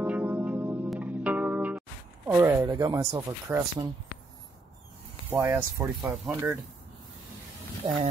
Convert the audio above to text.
Alright, I got myself a Craftsman YS4500.